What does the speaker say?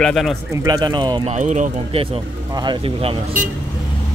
Un plátano maduro con queso. Vamos a ver si cruzamos.